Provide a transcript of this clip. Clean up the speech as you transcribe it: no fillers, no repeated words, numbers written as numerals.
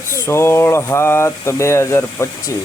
16/7/2025.